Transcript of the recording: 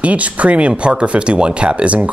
Each premium Parker 51 cap is